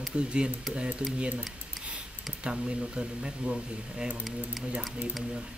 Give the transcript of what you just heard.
Tự nhiên, tự E tự nhiên này 100 Newton mét vuông thì E bằng nhiêu, nó giảm đi bao nhiêu này.